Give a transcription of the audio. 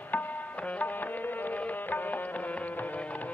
(no speech)